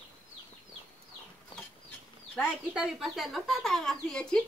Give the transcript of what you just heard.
Vaya, aquí está mi pastel. No está tan así hechito.